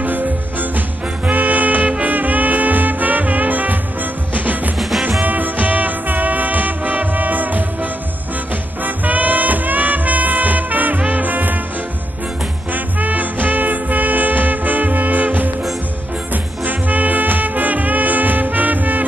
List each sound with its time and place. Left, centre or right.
0.0 s music: right
12.7 s music: right
16.6 s music: right